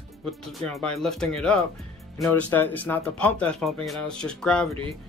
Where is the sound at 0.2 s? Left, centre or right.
Centre.